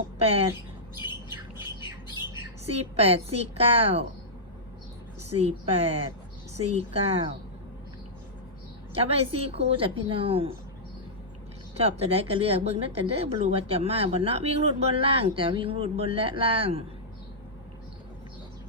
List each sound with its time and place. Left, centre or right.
0.2 s speech: right
2.0 s squawk: centre
2.9 s a woman's voice: right
5.4 s a woman's voice: right
9.0 s a woman's voice: right
11.8 s a woman's voice: right